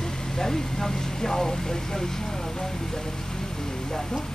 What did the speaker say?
Bah oui, non mais je veux dire, on pourrait dire les chiens avant on les a manipulés, mais là non.